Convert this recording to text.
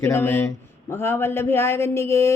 മഹാവല്ലഭയായ കന്യകേ,